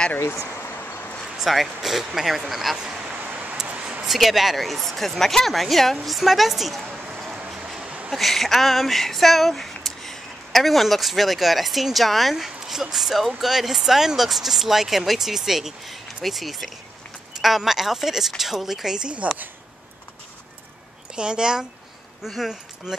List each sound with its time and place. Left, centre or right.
0.2 s speech: left
1.2 s speech: centre
2.8 s speech: centre
3.1 s a sound: right
3.6 s a sound: right
4.0 s speech: centre
7.4 s a sound: centre
8.1 s speech: centre
21.2 s speech: centre
22.2 s speech: centre